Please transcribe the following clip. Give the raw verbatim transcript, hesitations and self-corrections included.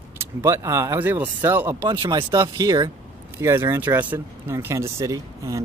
But uh, I was able to sell a bunch of my stuff here, if you guys are interested, here in Kansas City. And